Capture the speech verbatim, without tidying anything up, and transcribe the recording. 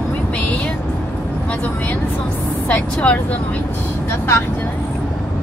Uma e meia, mais ou menos, são sete horas da noite, da tarde, né?